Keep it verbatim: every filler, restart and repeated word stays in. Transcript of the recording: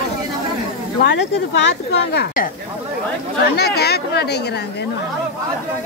வழுக்குது, பார்த்து போங்க. சொன்னா கேட்க மாட்டேங்கிறாங்க.